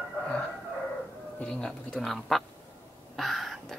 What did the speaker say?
Ya, jadi nggak begitu nampak. Nah,